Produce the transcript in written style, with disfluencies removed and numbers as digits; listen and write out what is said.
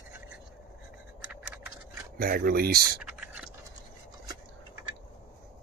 Mag release.